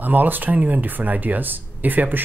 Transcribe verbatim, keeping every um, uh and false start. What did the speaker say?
I'm always trying new and different ideas. If you appreciate